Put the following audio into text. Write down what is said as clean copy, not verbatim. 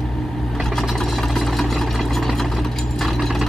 (no speech)